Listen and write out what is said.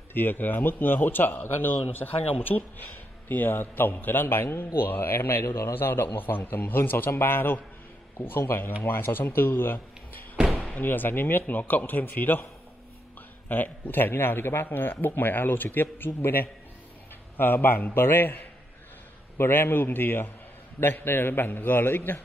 Thì cái mức hỗ trợ các nơi nó sẽ khác nhau một chút. Thì tổng cái lăn bánh của em này đâu đó nó dao động vào khoảng tầm hơn 630 thôi, cũng không phải là ngoài 640 như là giá niêm yết nó cộng thêm phí đâu. Đấy, cụ thể như nào thì các bác book máy alo trực tiếp giúp bên em. Bản Premium thì đây là cái bản GLX nhá.